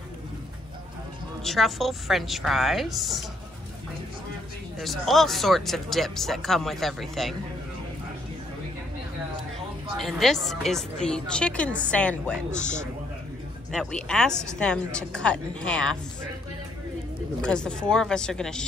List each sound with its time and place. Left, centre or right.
1.4 s speech: centre
4.7 s speech: centre
9.9 s speech: centre
12.5 s a man's voice: left
13.7 s speech: centre
17.4 s speech: centre